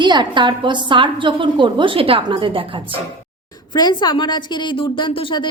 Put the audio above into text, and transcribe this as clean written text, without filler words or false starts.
আর তারপর সার্ভ যখন করব সেটা আপনাদের দেখাচ্ছি। ফ্রেন্ডস, আমার আজকের এই দুর্দান্ত স্বাদের